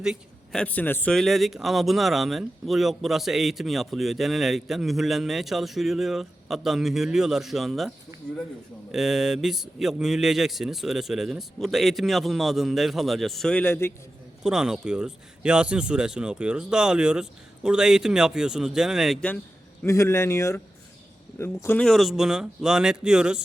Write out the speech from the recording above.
Hepsine söyledik ama buna rağmen bu yok burası eğitim yapılıyor denilerekten mühürlenmeye çalışılıyor. Hatta mühürlüyorlar şu anda. Yok, mühürlemiyor şu anda. Biz yok mühürleyeceksiniz öyle söylediniz. Burada eğitim yapılmadığını defalarca söyledik. Kur'an okuyoruz. Yasin suresini okuyoruz. Dağılıyoruz. Burada eğitim yapıyorsunuz denilerekten mühürleniyor. Kınıyoruz bunu, lanetliyoruz.